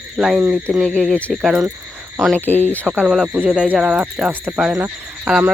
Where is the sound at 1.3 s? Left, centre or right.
Centre.